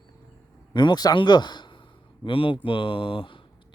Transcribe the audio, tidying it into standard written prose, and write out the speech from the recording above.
묘목 싼 거, 묘목 뭐.